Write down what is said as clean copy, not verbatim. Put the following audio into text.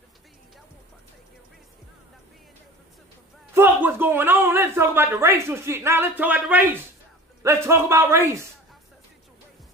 Fuck what's going on. Let's talk about the racial shit. Now let's talk about the race. Let's talk about race.